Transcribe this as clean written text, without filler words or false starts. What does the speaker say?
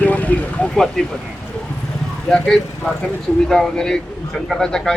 जेवण दिलं मोफत ते पण. या काही प्राथमिक सुविधा वगैरे संकटाच्या काळी.